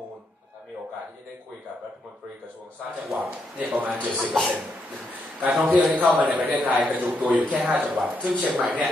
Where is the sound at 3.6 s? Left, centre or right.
Right.